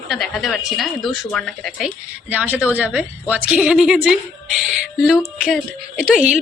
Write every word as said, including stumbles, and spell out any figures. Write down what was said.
দেখাতে পারছি না, কিন্তু সুবর্ণাকে দেখাই যে আমার সাথে ও যাবে। ও আজকে এখানে গেছে। লুক, একটু হিল।